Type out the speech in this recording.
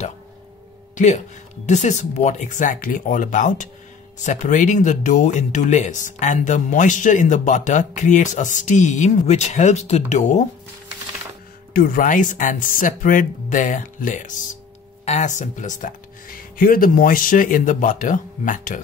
Clear? This is what exactly all about separating the dough into layers, and the moisture in the butter creates a steam which helps the dough to rise and separate their layers. As simple as that. Here the moisture in the butter matters.